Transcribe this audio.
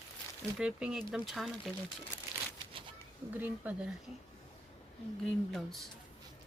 Draping एकदम छान होते त्याची. ग्रीन पदर आहे, ग्रीन ब्लाऊज.